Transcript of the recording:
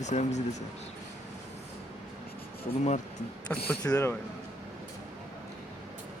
Seven bizi de sever. Oğlum arttı. Patilere bak.